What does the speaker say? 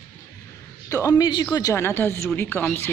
तो अम्मी जी को जाना था ज़रूरी काम से।